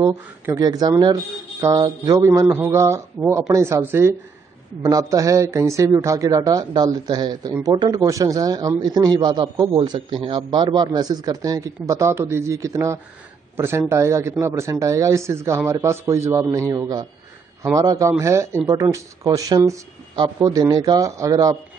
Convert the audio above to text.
क्योंकि एग्जामिनर का जो भी मन होगा वो अपने हिसाब से बनाता है, कहीं से भी उठा के डाटा डाल देता है। तो इम्पोर्टेंट क्वेश्चंस हैं, हम इतनी ही बात आपको बोल सकते हैं। आप बार बार मैसेज करते हैं कि बता तो दीजिए कितना परसेंट आएगा, कितना परसेंट आएगा, इस चीज़ का हमारे पास कोई जवाब नहीं होगा। हमारा काम है इम्पोर्टेंट क्वेश्चंस आपको देने का। अगर आप